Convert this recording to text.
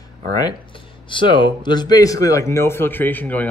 All right, so there's basically like no filtration going